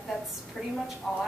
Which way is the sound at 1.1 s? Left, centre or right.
Centre.